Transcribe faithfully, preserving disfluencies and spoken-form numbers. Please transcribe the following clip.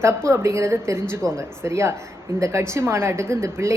தப்பு அப்படிங்கிறத தெரிஞ்சுக்கோங்க, சரியா? இந்த கட்சி மாநாட்டுக்கு இந்த பிள்ளை.